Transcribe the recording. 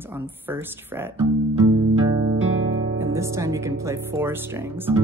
On first fret. And this time you can play four strings.